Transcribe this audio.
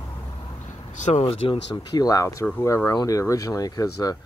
Someone was doing some peel outs, or whoever owned it originally, because